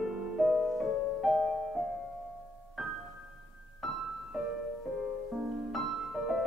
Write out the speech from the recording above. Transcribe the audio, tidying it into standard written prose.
(no speech)